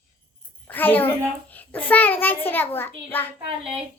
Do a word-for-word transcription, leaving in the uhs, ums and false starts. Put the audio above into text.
Hello, സാധനം കഴിച്ചിട്ടാ പോവാ. തല.